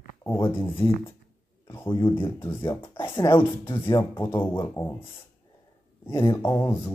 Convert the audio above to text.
وغادي نزيد الخيول ديال ال deuxième. أحسن عاود في ال deuxième poteau هو ال 11، يعني ال 11.